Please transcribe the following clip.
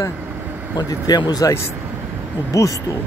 Onde temos o busto.